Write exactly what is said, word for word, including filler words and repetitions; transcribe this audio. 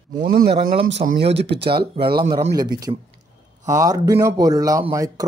മൂന്ന് നിറങ്ങളും സംയോജിപ്പിച്ചാൽ വെള്ള നിറം ലഭിക്കും. ആർഡ്വിനോ പോലുള്ള മൈക്രോ.